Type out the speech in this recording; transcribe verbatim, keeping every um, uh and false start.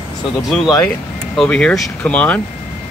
So the blue light over here should come on.